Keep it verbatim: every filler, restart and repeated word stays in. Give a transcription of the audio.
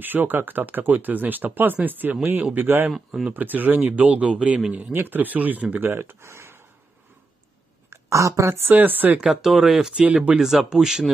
Еще как-то от какой-то, значит, опасности мы убегаем на протяжении долгого времени. Некоторые всю жизнь убегают. А процессы, которые в теле были запущены